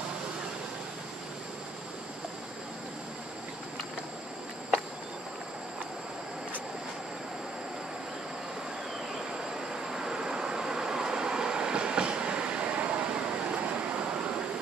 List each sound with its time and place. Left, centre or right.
9.8 s train: centre; by 14.4 s right